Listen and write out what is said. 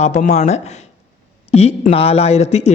ലാഭമാണ് ഈ 4000.